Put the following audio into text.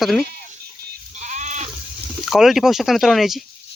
तुम्ही क्वालिटी पाहू शकता मित्रांनो याची.